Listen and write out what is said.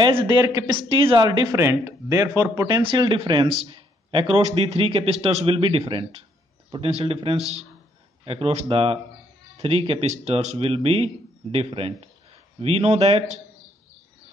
As their capacities are different, therefore potential difference across the three capacitors will be different. Potential difference across the three capacitors will be different. We know that.